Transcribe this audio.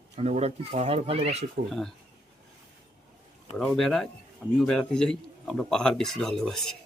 মানে ওরা কি পাহাড় ভালোবাসে খুব? হ্যাঁ, ওরাও বেড়ায়, আমিও বেড়াতে যাই। আমরা পাহাড় বেশি ভালোবাসি।